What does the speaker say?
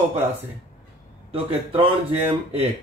વપરાશે? તો કે 3:1.